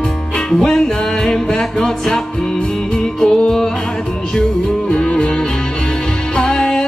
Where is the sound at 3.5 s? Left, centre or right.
Centre.